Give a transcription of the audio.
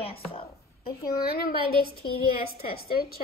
So if you want to buy this TDS tester, check.